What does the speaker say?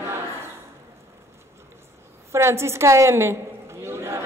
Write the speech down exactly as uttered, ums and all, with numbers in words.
Francisca N.